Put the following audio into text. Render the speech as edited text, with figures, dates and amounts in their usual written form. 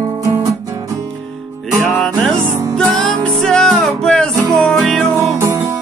Я не здамся без бою.